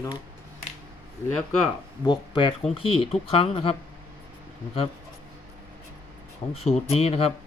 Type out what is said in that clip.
น้อง แล้วก็บวก8คงที่ทุกครั้งนะครับ ของสูตรนี้นะครับ